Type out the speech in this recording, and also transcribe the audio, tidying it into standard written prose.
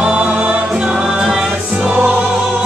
My soul.